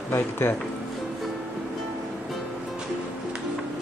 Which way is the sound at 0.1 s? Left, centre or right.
Left.